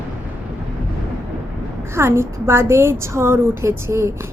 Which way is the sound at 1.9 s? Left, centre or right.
Right.